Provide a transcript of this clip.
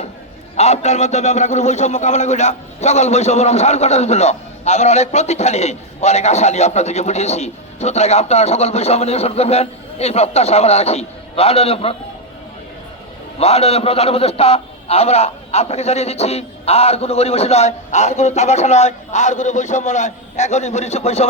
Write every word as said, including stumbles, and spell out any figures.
আপনার মাধ্যমে আমরা কোনো বৈষম্য কামনা করি না। সকল বৈষম্য অবসান করার জন্য আমরা অনেক প্রতীক্ষা নিয়ে, অনেক আশা নিয়ে আপনাদেরকে পাঠিয়েছি। সুতরাং আপনারা সকল বৈষম্য নিরসন করবেন, এই প্রত্যাশা আমরা রাখি। মাননীয় মাননীয় প্রধান উপদেষ্টা, আমরা আপনাকে জানিয়ে দিচ্ছি, আর কোনো গরিবসী নয়, আর কোনো তামাশা নয়, আর কোনো বৈষম্য নয়। এখনই বৈষম্য।